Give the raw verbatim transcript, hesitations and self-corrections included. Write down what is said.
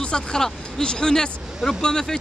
تخصصات أخرى، ينجحوا ناس ربما.